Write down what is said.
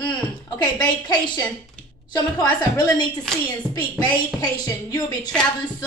Okay, vacation. Show me cards I really need to see and speak. Vacation. You'll be traveling soon.